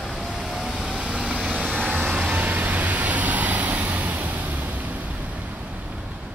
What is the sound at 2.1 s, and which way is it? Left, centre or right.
Vehicle, right.